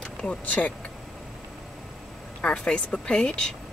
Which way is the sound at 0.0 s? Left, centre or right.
Left.